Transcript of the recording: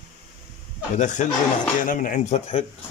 بدخل زي ما حكينا من عند فتحة.